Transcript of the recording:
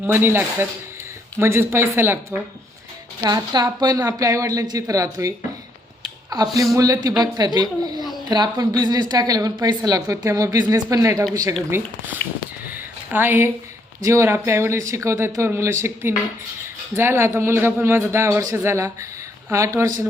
मनी लागतात, म्हणजेच पैसा लागतो. तर आता आपण आपल्या आईवडिलांच्या इथं राहतो आहे, आपली मुलं ती बघतात ते, तर आपण बिझनेस टाकायला पण पैसा लागतो, त्यामुळे बिझनेस पण नाही टाकू शकत मी. आहे जेवर आपल्या आईवडील शिकवतात तोवर मुलं शिकती नाही. झाला आता मुलगा पण माझा 10 वर्ष झाला, 8 वर्ष.